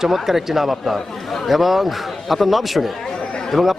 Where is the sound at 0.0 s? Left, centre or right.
Centre.